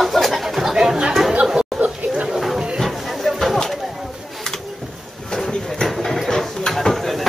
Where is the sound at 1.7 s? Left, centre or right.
Centre.